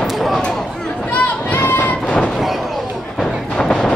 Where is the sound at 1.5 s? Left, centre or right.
Left.